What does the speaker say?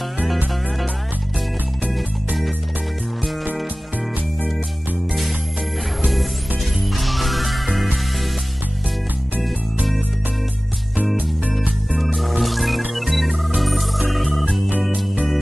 (no speech)